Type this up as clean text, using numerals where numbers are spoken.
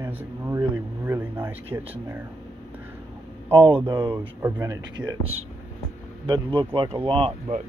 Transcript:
Some really, really nice kits in there. All of those are vintage kits. Doesn't look like a lot, but